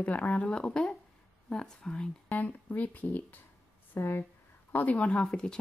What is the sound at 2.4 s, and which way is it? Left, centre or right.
Speech, left.